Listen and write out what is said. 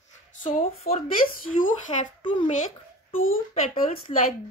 So for this you have to make two petals like